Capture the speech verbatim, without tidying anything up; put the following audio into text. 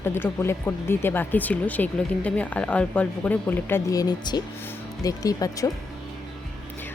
দুটো প্রলেপ দিতে বাকি ছিল, সেগুলো কিন্তু আমি অল্প অল্প করে প্রলেপটা দিয়ে নিচ্ছি, দেখতেই পাচ্ছ।